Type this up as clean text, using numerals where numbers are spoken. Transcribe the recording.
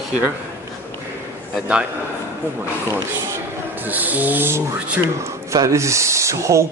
Here at night. Oh my gosh. This is so, fam, this is so.